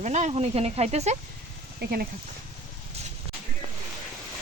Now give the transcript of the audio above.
না, এখন এখানে খাইতেছে, এখানে খাক।